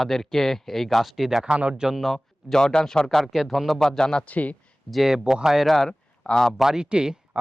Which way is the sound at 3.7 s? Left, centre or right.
Centre.